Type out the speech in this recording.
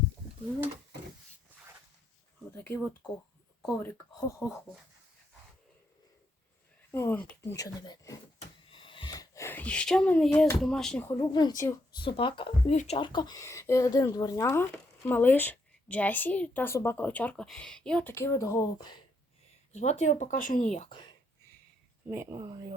Купили отакий от коврик. Хо-хо-хо. Ну, вам тут нічого не видно. І ще в мене є з домашніх улюбленців собака, вівчарка, один дворняга, малыш Джесі та собака овчарка і отакий от голуб. Звати його поки що ніяк. Ми його.